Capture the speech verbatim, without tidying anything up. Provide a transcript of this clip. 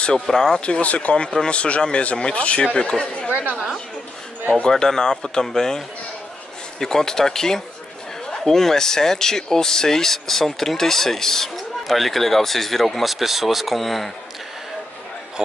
Seu prato e você come para não sujar a mesa, é muito típico. Guardanapo. Ó, o guardanapo também. E quanto tá aqui? Um é sete ou seis são trinta e seis. Olha que legal, vocês viram algumas pessoas com